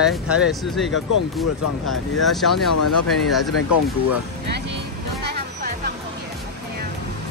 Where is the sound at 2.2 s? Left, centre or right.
Centre.